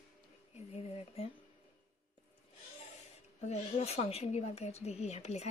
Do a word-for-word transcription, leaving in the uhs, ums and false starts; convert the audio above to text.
ये धीरे रखते हैं। अगर इसमें फंक्शन की बात करें तो देखिए यहाँ पे लिखा है।